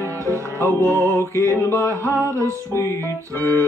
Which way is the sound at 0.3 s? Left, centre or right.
Right.